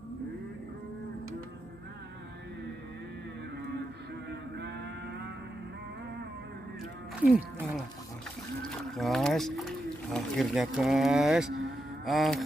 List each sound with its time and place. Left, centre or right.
4.3 s cattle: right
7.2 s speech: centre
12.0 s mantra: centre